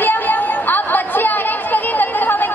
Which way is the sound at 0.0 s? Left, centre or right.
Left.